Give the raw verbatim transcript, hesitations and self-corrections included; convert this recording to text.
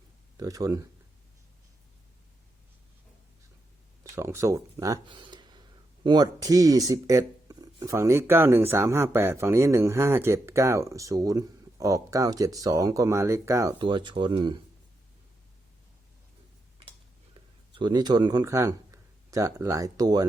ตัวชน สองสูตรนะ งวดที่สิบเอ็ดฝั่งนี้เก้าหนึ่งสามห้าแปดฝั่งนี้หนึ่งห้าเจ็ดเก้าศูนย์ออกเก้าเจ็ดสองก็มาเลขเก้าตัวชน สูตรนี้ชนค่อนข้าง จะหลายตัว